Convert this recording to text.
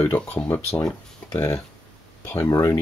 .com website, their Pimoroni